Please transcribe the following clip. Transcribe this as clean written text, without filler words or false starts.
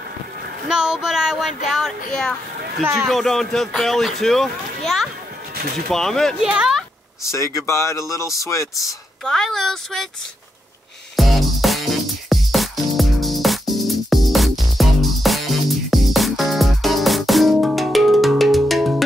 No, but I went down, yeah. Did you go down Death Valley too? Yeah. Did you bomb it? Yeah. Say goodbye to Little Switz. Bye, Little Switz.